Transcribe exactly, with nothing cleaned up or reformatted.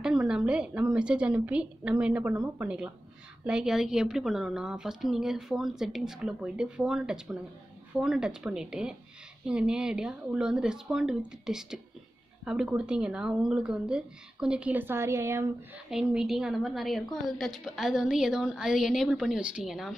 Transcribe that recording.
Attend பண்ணாமலே நம்ம message அனுப்பி நம்ம என்ன பண்ணணுமோ பண்ணிக்கலாம். லைக் அதுக்கு எப்படி பண்ணணும்னா, ஃபஸ்ட்டு நீங்கள் ஃபோன் செட்டிங்ஸ்குள்ளே போயிட்டு ஃபோனை டச் பண்ணுங்கள். ஃபோனை டச் பண்ணிவிட்டு நீங்கள் நேரடியாக உள்ளே வந்து respond with test அப்படி கொடுத்தீங்கன்னா உங்களுக்கு வந்து கொஞ்சம் கீழே sorry I am in meeting அந்த மாதிரி நிறைய இருக்கும். அது டச் அது வந்து ஏதோ ஒன்று அதை எனேபிள் பண்ணி வச்சிட்டிங்கன்னா.